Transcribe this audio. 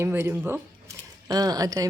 വരുമ്പോൾ ആ ടൈം.